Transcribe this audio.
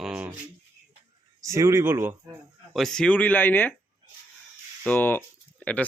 সিউড়ি বলবো, ওই সিউড়ি লাইনে। তো এটা।